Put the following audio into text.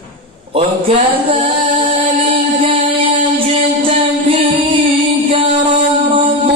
وكذلك يجتبيك ربك.